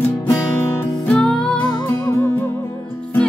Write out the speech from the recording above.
So.